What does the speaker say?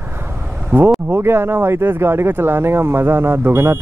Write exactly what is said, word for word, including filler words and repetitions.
वो हो गया ना भाई, तो इस गाड़ी को चलाने का मज़ा ना दुगना।